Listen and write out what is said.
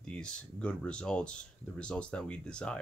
these good results, the results that we desire.